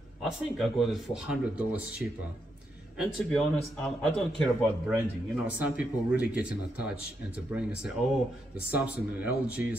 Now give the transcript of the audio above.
I think I got it for $100 cheaper. And to be honest, I don't care about branding. You know, some people really get in touch into branding and say, oh, the Samsung and LG.